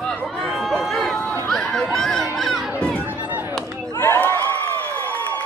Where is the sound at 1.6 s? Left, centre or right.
Centre.